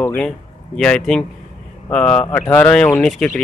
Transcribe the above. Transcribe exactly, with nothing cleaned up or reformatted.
हो गए। ये I think अठारह या उन्नीस के करीब।